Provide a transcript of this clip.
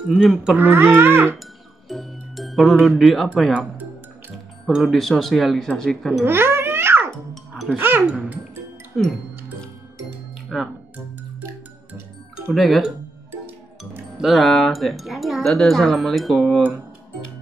Ini perlu di apa ya? Perlu disosialisasikan. Harus. Nah. Udah guys. Dadah. Dadah, assalamualaikum.